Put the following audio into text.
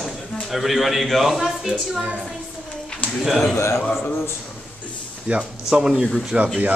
Everybody ready to go? You must be 2 arms lengths away. Do you have the app for this? Yeah, someone in your group should have the app.